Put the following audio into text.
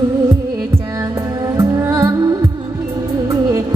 จางพี่